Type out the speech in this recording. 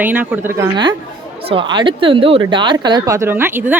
லைனாக கொடுத்துருக்காங்க. ஸோ அடுத்து வந்து ஒரு டார்க் கலர் பார்த்துருவோங்க. இதுதான்.